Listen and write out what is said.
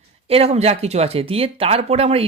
এরকম যা কিছু আছে দিয়ে তারপরে আমরা।